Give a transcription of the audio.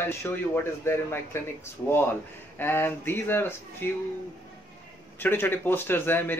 I'll show you what is there in my clinic's wall. And these are few छोटे छोटे posters हैं मेरे।